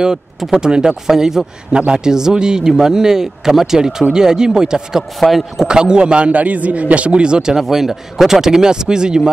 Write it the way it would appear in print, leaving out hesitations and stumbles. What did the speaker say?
Tupo tunaendelea kufanya hivyo, na bahati nzuri Jumanne kamati ya liturujia ya jimbo itafika kukagua maandalizi ya shughuli zote yanavyoenda. Kwa hiyo tunategemea siku hizi.